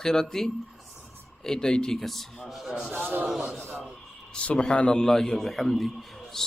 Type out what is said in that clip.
আখিরাতি, এটাই ঠিক আছে। সুবহানাল্লাহি ওয়া বিহামদি।